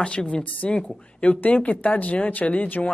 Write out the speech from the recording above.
Artigo 25, eu tenho que estar diante ali de uma